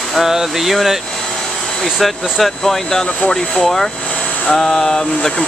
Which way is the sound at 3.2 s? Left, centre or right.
Centre.